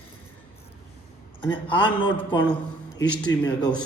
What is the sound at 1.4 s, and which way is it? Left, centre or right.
A man's voice, centre.